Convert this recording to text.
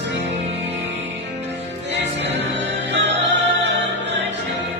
This good Lord.